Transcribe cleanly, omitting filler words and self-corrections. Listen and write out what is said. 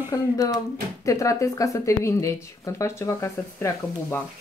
Când te tratezi ca să te vindeci, când faci ceva ca să-ți treacă buba.